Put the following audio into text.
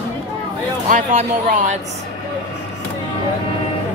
I find more rides.